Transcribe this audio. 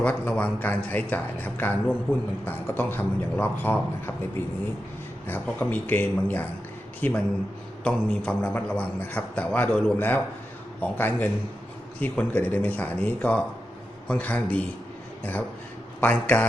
วัดระวังการใช้จ่ายนะครับ การร่วมหุ้นต่างๆ ก็ต้องทำอย่างรอบคอบนะครับในปีนี้นะครับเพราะก็มีเกณฑ์บางอย่างที่มันต้องมีความระมัดระวังนะครับ แต่ว่าโดยรวมแล้วของการเงินที่คนเกิดในเดือนเมษายนนี้ก็ ค่อนข้างดีนะครับปานกลาง